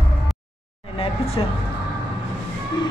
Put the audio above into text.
Ne piče.